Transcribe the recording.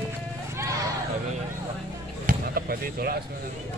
Tapi mantap berarti idola.